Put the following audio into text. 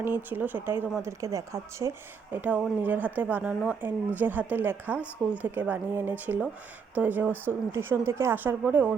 বানিয়েছিল সেটাই তোমাদেরকে দেখাচ্ছে। এটা ও নিজের হাতে বানানো, নিজের হাতে লেখা, স্কুল থেকে বানিয়ে এনেছিল। তো এই যে টিউশন থেকে আসার পরে ওর।